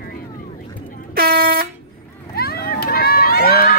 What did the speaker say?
And